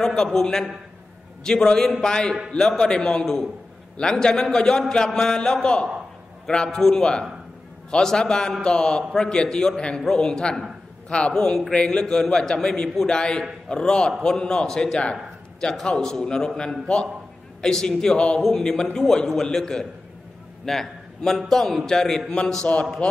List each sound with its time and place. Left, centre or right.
0.0 s a man's voice: centre